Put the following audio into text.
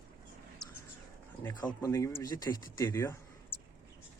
Anne kalkmadığı gibi bizi tehdit de ediyor.